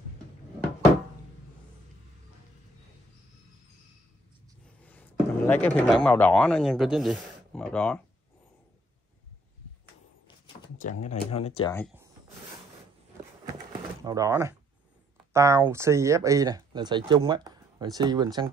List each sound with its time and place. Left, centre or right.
4.8 s a sound: centre
6.0 s speech: centre
10.8 s speech: left
14.0 s speech: centre